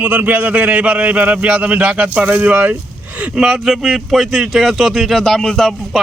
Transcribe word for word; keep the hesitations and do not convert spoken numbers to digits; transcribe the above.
মতন পেঁয়াজ দেখেন, এইবারে এইবারে পেঁয়াজ আমি ঢাকাত পাঠাইছি ভাই, মাত্র পঁয়ত্রিশ টাকা চৌত্রিশ টাকা দাম বলতে।